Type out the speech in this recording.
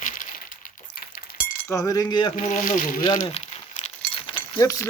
Kahverengiye yakın olanlar da olur. Yani hepsi.